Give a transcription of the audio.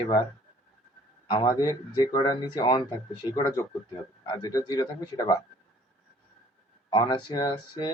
এবার আমাদের যে কটার নিচে অন থাকবে সেই কটা যোগ করতে হবে, আর যেটা জিরো থাকবে সেটা বাদ। অন আছে।